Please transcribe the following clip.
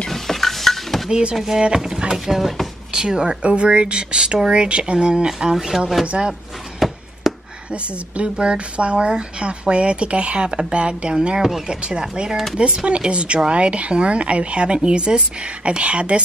These are good. I go to our overage storage and then fill those up. This is bluebird flower, halfway. I think I have a bag down there. We'll get to that later. This one is dried corn. I haven't used this. I've had this.